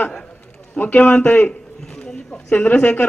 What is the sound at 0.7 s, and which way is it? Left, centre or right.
Speech, left.